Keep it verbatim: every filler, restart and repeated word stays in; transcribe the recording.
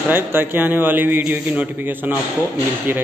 Subscribe ताकि आने वाली वीडियो की नोटिफिकेशन आपको मिलती रहे।